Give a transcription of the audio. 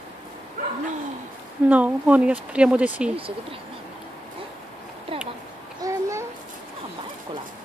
No. No, Monica, speriamo di sì. Hai visto che brava mamma? Eh? Brava. Mamma. Mamma, eccola.